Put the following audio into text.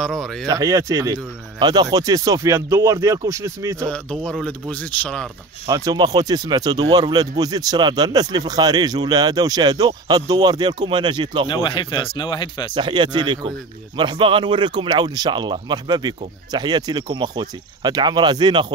ضروري. تحياتي لك. هذا خوتي سفيان، الدوار ديالكم شنو سميتو؟ دوار ولاد بوزيد شرارده. أنتم خوتي سمعتوا دوار ولاد بوزيد شرارده، الناس اللي في الخارج ولا هذا وشاهدوا هاد الدوار ديالكم، أنا جيت له. نواحي فاس، نواحي فاس. تحياتي لكم، مرحبا، غنوريكم العود ان شاء الله. مرحبا بكم، تحياتي لكم اخوتي. هاد العام راه زين.